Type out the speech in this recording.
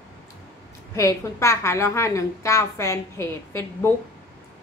เพจคุณป้าขายแล้ว519แฟนเพจเฟซบุ๊ก